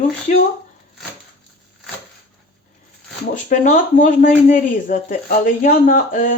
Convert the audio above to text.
Все. Шпинат можна і не різати, але я